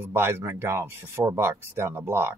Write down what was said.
Buys McDonald's for $4 down the block.